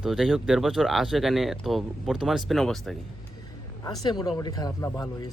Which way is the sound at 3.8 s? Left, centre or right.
Centre.